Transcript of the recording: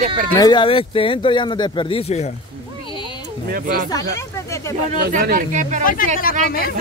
Media vez te entro ya no es desperdicio, hija. Bien. Yo no sé por qué, pero sí extraño.